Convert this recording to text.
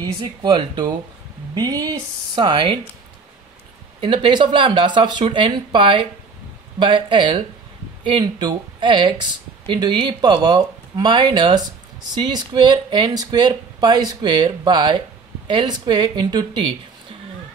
Is equal to B sine, in the place of lambda substitute n pi by L into x into e power minus c square n square pi square by L square into t.